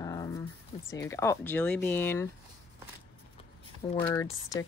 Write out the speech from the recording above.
Let's see. Oh, Jillibean word sticker.